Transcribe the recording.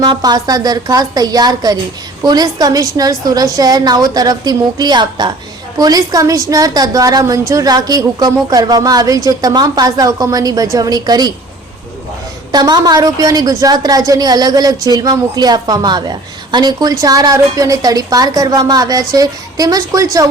પાસા દરખાસ્ત તૈયાર કરી પોલીસ કમિશનર સુરત શહેર નાઓ તરફથી મોકલી આપતા પોલીસ કમિશનર તદ્વારા મંજૂર રાખી હુકમો કરવામાં આવેલ, જે તમામ પાસા હુકમોની બજવણી કરી તમામ આરોપીઓને ગુજરાત રાજ્યની અલગ અલગ જેલમાં મોકલી આપવામાં આવ્યા અને કુલ ચાર આરોપીઓને તડીપાર કરવામાં આવ્યા છે. તેમજ કુલ 14.